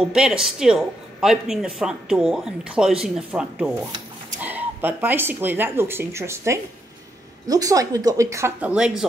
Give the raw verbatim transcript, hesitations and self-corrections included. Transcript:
Or better still, opening the front door and closing the front door. But basically that looks interesting. Looks like we got we cut the legs